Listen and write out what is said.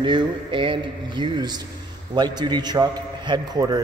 New and used light duty truck headquarters.